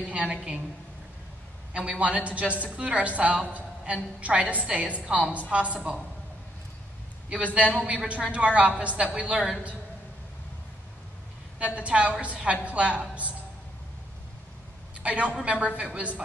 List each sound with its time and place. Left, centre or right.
0.0 s a woman's voice: centre
1.7 s a woman's voice: right
7.5 s a woman's voice: right
11.6 s a woman's voice: right
15.0 s a woman's voice: right